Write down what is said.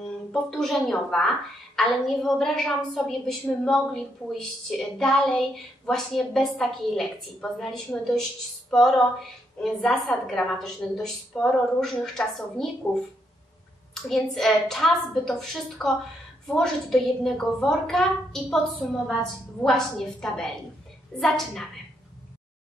powtórzeniowa, ale nie wyobrażam sobie, byśmy mogli pójść dalej właśnie bez takiej lekcji. Poznaliśmy dość sporo zasad gramatycznych, dość sporo różnych czasowników, więc czas, by to wszystko włożyć do jednego worka i podsumować właśnie w tabeli. Zaczynamy!